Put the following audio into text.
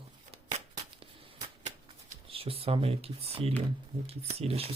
Що саме, які цілі, що